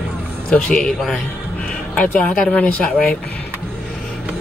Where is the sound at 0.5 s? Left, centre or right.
Centre.